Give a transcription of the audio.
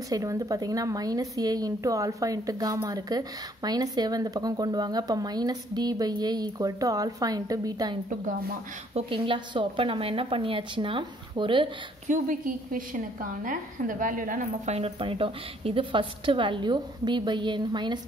Side வந்து பார்த்தீங்கன்னா minus a into alpha into gamma இருக்குது. மைனஸ் ஏவை இந்த பக்கம் கொண்டு வாங்க. அப்போ minus d by a equal to alpha into beta into gamma. ஓகேங்களா? ஸோ அப்போ நம்ம என்ன பண்ணியாச்சுன்னா ஒரு கியூபிக் ஈக்குவேஷனுக்கான அந்த வேல்யூலாம் நம்ம ஃபைண்ட் அவுட் பண்ணிட்டோம். இது first value b by a minus.